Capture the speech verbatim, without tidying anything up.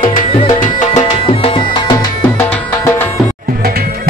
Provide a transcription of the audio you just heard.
(no speech)